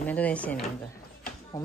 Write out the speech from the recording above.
里面都得写名字。我们。